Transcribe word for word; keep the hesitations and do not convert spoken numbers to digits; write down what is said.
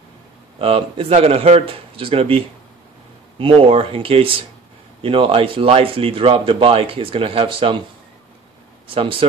Uh, it's not gonna hurt, it's just gonna be more in case, you know, I lightly drop the bike. It's gonna have some some